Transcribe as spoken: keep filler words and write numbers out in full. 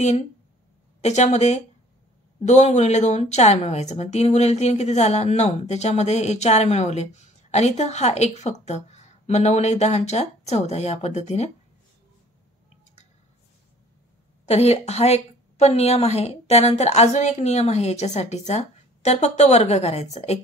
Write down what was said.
तीन, त्याच्यामध्ये दोन गुणिले दोन चार मिळवायचं, मग तीन गुणिले तीन किती झाला नऊ, त्याच्यामध्ये हे चार मिळवले आणि इथं हा एक फक्त, मग नऊ एक दहा चार चौदा या पद्धतीने. तर हे हा एक पण नियम आहे. त्यानंतर अजून एक नियम आहे याच्यासाठीचा, तर फक्त वर्ग करायचा. एक.